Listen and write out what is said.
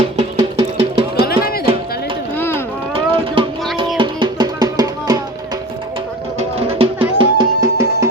জলে নামে দাও তাহলে তো। হুম।